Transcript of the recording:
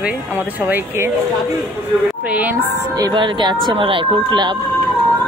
আমাদের সবাইকে। ফ্রেন্ডস, এবার যাচ্ছে আমার রায়পুর ক্লাব।